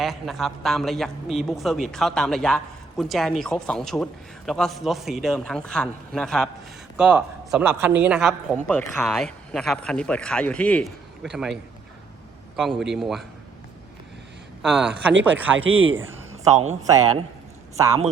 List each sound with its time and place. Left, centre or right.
0.0 s a man's voice: centre
12.5 s a man's voice: centre
14.6 s a man's voice: centre
15.5 s speech: right
15.9 s a man's voice: centre
16.3 s a sound: centre
16.8 s a man's voice: centre